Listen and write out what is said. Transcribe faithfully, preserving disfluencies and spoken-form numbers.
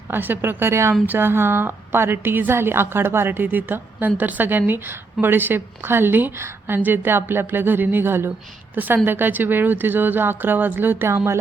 अशा प्रकारे आमचा हा पार्टी झाली, आखाड पार्टी तिथं. नंतर सगळ्यांनी बडीशेप खाल्ली आणि जे ते आपल्या आपल्या घरी निघालो. तर संध्याकाळची वेळ होती, जवळजवळ अकरा वाजले होते आम्हाला.